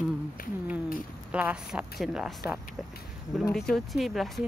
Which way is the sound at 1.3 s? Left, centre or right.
Centre.